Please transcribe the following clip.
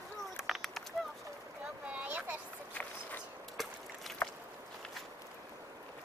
Wrzucić. Proszę. Dobra, ja też chcę wrzucić.